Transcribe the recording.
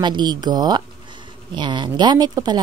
Maligo. Yan. Gamit ko pala.